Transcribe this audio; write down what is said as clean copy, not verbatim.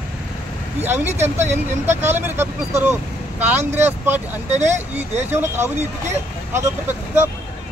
ఈ అవినీతి ఎంతకాలం మీరు కప్పిస్తారు? కాంగ్రెస్ పార్టీ అంటేనే ఈ దేశంలో అవినీతికి అదొక పెద్ద.